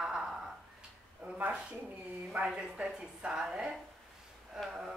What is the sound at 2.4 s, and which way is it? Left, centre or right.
A woman's voice, centre.